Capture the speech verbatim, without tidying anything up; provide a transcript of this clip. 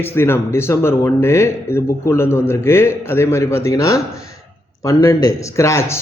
தினம் டிசம்பர் ஒன்று. இது புக்குள்ளேருந்து வந்திருக்கு. அதே மாதிரி பார்த்தீங்கன்னா பன்னெண்டு ஸ்கிராச்.